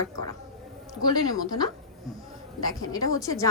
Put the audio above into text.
করা গোল্ডেনের মধ্যে না? দেখেন এটা হচ্ছে।